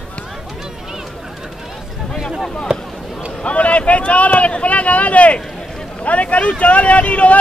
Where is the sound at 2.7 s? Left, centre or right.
Right.